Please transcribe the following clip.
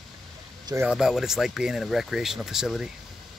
Show you all about what it's like being in a recreational facility.